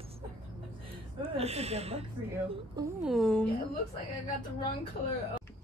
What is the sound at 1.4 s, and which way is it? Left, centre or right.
Speech, centre.